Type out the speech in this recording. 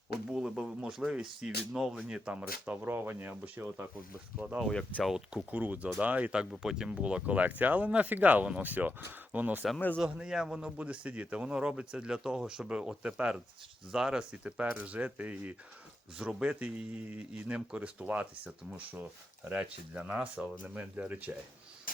От були б можливість всі відновлені, там реставровані, або ще отак от би складав, як ця от кукурудза, да, і так би потім була колекція. Але нафіга воно все? Воно все. Ми зогниємо, воно буде сидіти. Воно робиться для того, щоб от тепер, зараз і тепер жити і зробити і ним користуватися, тому що речі для нас, але не ми для речей.